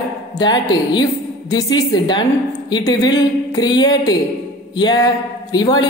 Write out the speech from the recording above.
That if this is done, it will create a revolution.